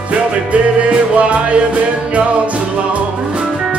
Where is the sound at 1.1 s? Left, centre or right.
Right.